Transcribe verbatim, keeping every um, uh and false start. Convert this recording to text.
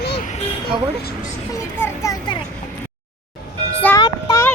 हो. सात.